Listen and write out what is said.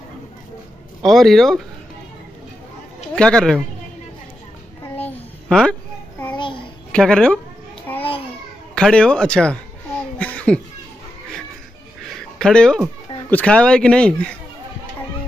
और हीरो क्या कर रहे हो? हाँ क्या कर रहे हो? खड़े हो? अच्छा खड़े हो, कुछ खाया हुआ है कि नहीं?